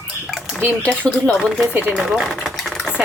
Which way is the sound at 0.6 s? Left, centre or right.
Centre.